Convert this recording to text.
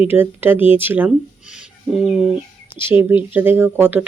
ভিডিওটা দিয়েছিলাম, সেই ভিডিওটা দেখে কতটা।